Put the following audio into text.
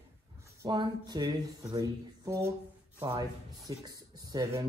1, 2, 3, 4, 5, 6, 7.